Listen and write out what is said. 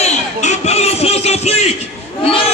À bas la France-Afrique! Non.